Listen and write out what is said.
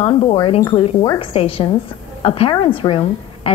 On board include workstations, a parent's room, and